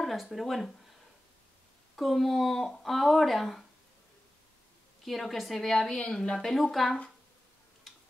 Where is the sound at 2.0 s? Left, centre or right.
Centre.